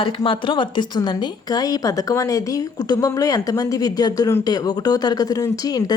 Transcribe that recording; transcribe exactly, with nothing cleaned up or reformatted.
వారికి మాత్రం వర్తిస్తుందండి. ఇంకా ఈ పథకం అనేది కుటుంబంలో ఎంతమంది విద్యార్థులు ఉంటే ఒకటో తరగతి నుంచి ఇంటర్.